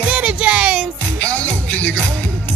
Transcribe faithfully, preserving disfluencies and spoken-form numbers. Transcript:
Get it, James. How low can you go?